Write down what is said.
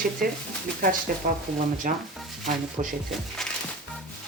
Poşeti birkaç defa kullanacağım. Aynı poşeti.